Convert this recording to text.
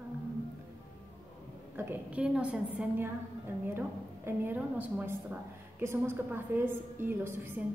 Ok, ¿qué nos enseña el miedo? El miedo nos muestra que somos capaces y lo suficientemente.